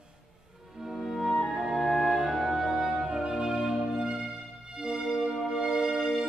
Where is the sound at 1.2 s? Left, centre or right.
Centre.